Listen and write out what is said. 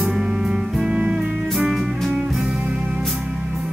(no speech)